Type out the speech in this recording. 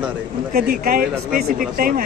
कधी काय specific time आहे?